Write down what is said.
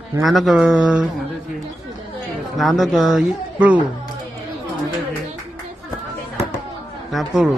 拿那个 blue，拿 blue。